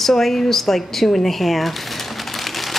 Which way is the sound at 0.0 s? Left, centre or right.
Centre.